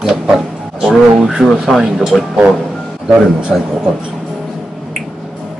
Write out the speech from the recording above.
やっぱり。俺は後ろサインとかいっぱいある。誰のサインか分かるんですか？